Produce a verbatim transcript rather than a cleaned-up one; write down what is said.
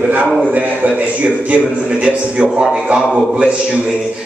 But not only that, but as you have given from the depths of your heart, that God will bless you and